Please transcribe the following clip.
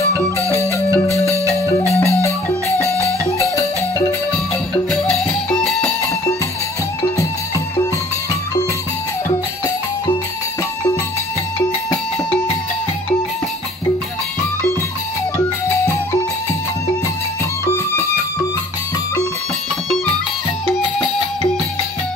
(no speech)